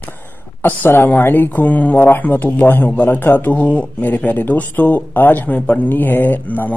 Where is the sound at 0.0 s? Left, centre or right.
Left.